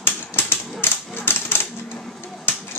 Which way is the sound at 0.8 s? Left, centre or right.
Left.